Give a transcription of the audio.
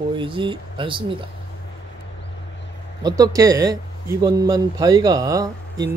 보이지 않습니다. 어떻게 이것만 바위가.